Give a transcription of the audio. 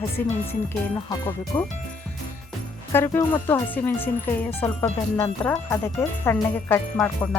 ಹಸಿಮೆಣಸಿನ್ಕಾಯಿಯನ್ನು ಹಾಕೋಬೇಕು. ಕರಿಬೇವು ಮತ್ತು ಹಸಿಮೆಣಸಿನ್ಕಾಯಿ ಸ್ವಲ್ಪ ಬೆಂದ ನಂತರ ಅದಕ್ಕೆ ಸಣ್ಣಗೆ ಕಟ್ ಮಾಡಿಕೊಂಡ.